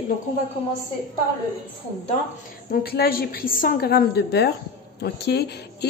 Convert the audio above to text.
Donc on va commencer par le fondant. Donc là j'ai pris 100 g de beurre, ok, et